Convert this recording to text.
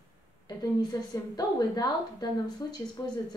Это не совсем то. Without в данном случае используется.